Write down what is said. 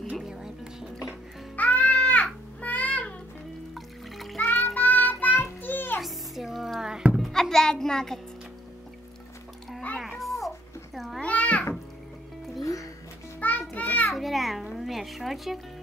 Белое печенье. Мам! Папа, все. Опять макать. Раз, два, три, четыре. Собираем в мешочек.